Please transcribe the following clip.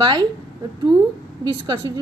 By two b square.